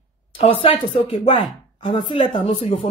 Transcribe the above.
I was trying to say, okay, why? And I still let her know, so you for.